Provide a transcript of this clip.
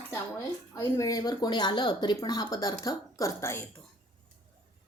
त्यामुळे ऐन वेळेवर कोणी आलं तरी पण हा पदार्थ करता येतो.